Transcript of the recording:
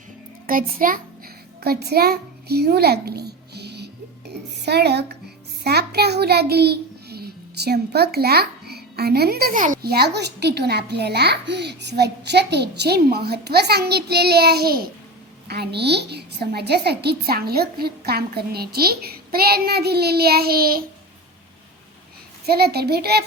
कचरा कचरा नेऊ लागली. सडक साफ राहू लागली. चंपकला आनंद झाला. या गोष्टीतून आपल्याला स्वच्छतेचे महत्त्व सांगितलेले आहे आणि समाजासाठी चांगलं काम करण्याची प्रेरणा दिलेली आहे. चला तर भेटूया.